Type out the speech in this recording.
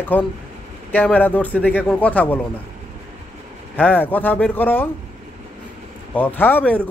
এখন ক্যামেরা ধরছে দেখে কোনো কথা বলো না। হ্যাঁ, কথা বের করো, কথা বের।